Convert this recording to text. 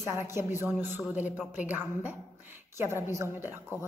Sarà chi ha bisogno solo delle proprie gambe, chi avrà bisogno della